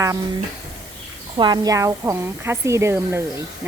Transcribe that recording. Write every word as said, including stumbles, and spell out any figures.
าม ความยาวของคัสซีเดิมเลย